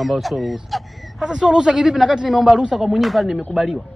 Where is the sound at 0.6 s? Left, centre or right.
Centre.